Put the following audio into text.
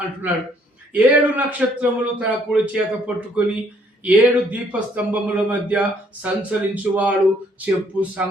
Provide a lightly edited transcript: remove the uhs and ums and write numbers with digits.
అంటున్నాడు. 7 నక్షత్రములు తన కుడి చేత పట్టుకొని 7 దీపస్తంభముల మధ్య సంచరించువాడు చెప్పు.